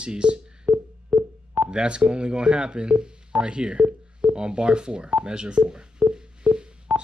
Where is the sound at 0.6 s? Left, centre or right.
Right.